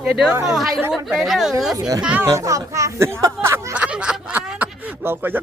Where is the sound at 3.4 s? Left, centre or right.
Right.